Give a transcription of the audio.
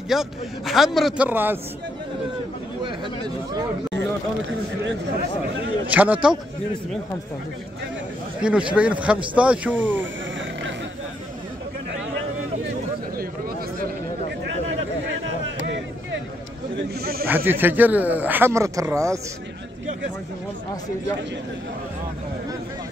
حمرة الراس. شحال عطاوك؟ 72 15. 72 في 15 و هذه تجل حمرة الراس.